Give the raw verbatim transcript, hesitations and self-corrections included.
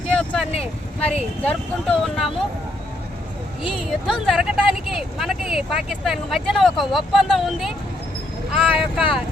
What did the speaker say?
విజయోత్సవాన్ని మరి జరుపుకుంటూ ఉన్నాము. ఈ యుద్ధం జరగటానికి మనకి పాకిస్తాన్ మధ్యన ఒక ఒప్పందం ఉంది. ఆ యొక్క.